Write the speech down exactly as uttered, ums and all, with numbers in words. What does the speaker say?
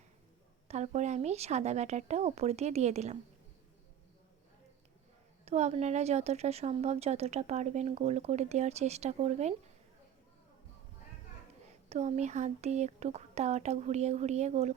তারপরে আমি সাদা ব্যাটারটা ওপর দিয়ে দিয়ে দিলাম। তো আপনারা যতটা সম্ভব যতটা পারবেন গোল করে দেওয়ার চেষ্টা করবেন। তো আমি হাত দিয়ে একটু তাওয়াটা ঘুরিয়ে ঘুরিয়ে গোল।